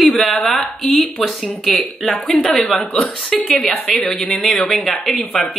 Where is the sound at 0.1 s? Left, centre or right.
Centre.